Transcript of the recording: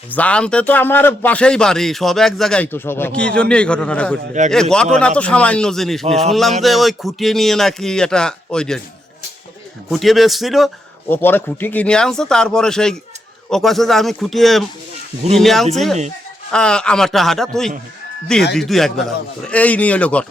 জানতে তো আমার পাশেই বাড়ি, সব এক জায়গায় তো সব আমার। কি জন্য এই ঘটনাটা ঘটলো? এই ঘটনা তো সামান্য জিনিস নিয়ে শুনলাম যে ওই খুঁটিয়ে নিয়ে নাকি এটা ওই যে খুঁটিয়ে বেচছিল, ও পরে খুঁটি কিনে আনছে, তারপরে সেই ও কাছে যে আমি খুঁটিয়ে কিনে আনছি, আমার টাকাটা তুই দিয়ে দিস দুই এক বেলার ভিতরে। এই নিয়ে হলো ঘটনা।